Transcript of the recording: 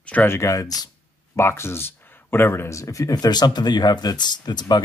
Strategy guides, boxes, whatever it is. If there's something that you have that's bugging